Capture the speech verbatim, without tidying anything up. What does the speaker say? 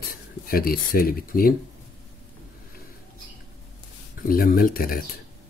ادي السالب اتنين لما لتلاتة.